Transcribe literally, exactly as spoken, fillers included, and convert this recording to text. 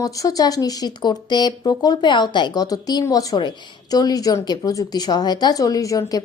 মৎস্য চাষ নিশ্চিত করতে প্রকল্পের আওতায় গত তিন বছরে চল্লিশ জনকে প্রযুক্তি সহায়তা, চল্লিশ জনকে।